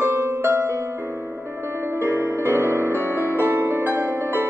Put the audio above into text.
(no speech)